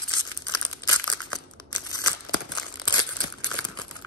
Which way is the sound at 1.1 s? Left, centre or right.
Left.